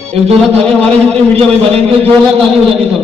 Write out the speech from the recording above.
एक जोरदार ताली हमारे जितने मीडिया भाई बने इनके जोरदार ताली हो जानी।